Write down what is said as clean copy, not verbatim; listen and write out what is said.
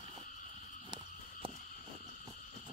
(no speech)